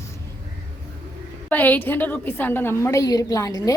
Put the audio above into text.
അപ്പോൾ 800 റുപ്പീസാണ് നമ്മുടെ ഈ ഒരു പ്ലാന്റിന്റെ.